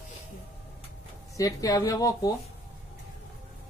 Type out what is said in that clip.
Set के अवयवों को।